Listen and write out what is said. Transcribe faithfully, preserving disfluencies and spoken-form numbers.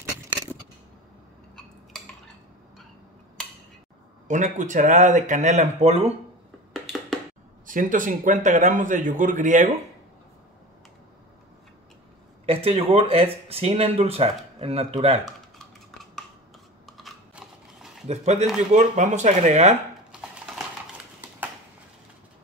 Una cucharada de canela en polvo, ciento cincuenta gramos de yogur griego. Este yogur es sin endulzar, el natural. Después del yogur vamos a agregar